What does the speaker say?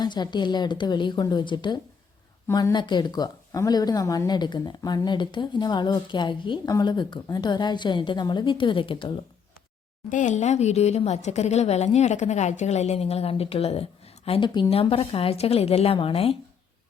ചട്ടിയെല്ലാം എടുത്ത് വെളിയിൽ കൊണ്ടുവച്ചിട്ട് മണ്ണൊക്കെ എടുക്കുക. നമ്മളിവിടെ മണ്ണെടുക്കുന്നത്. മണ്ണെടുത്ത് പിന്നെ വളമൊക്കെ ആക്കി നമ്മൾ വെക്കും. എന്നിട്ട് ഒരാഴ്ച കഴിഞ്ഞിട്ട് നമ്മൾ വിത്ത് വിതയ്ക്കത്തുള്ളൂ. എന്റെ എല്ലാ വീഡിയോയിലും പച്ചക്കറികൾ വിളഞ്ഞു കിടക്കുന്ന കാഴ്ചകളല്ലേ നിങ്ങൾ കണ്ടിട്ടുള്ളത്. അതിന്റെ പിന്നാമ്പറ കാഴ്ചകൾ ഇതെല്ലാമാണേ.